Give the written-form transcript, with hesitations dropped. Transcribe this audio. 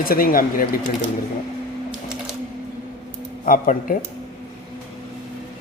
வச்சதையும் காமிக்கிறேன் எப்படி print வந்துருக்கணும். Of பண்ணிட்டு.